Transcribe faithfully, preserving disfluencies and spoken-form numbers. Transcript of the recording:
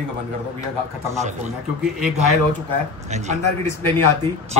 बंद कर दो भैया, खतरनाक फोन है, क्योंकि एक घायल हो चुका है, हाँ जी। अंदर की डिस्प्ले नहीं आती।